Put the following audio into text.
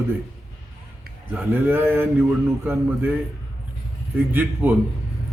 झालेल्या या निवडणुकांमध्ये एक्झिट पोल.